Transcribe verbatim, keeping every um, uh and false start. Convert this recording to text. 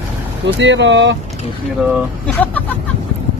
two zero. two zero.